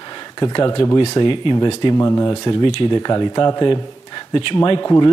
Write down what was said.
Cred că ar trebui să investim în servicii de calitate. Deci mai curând.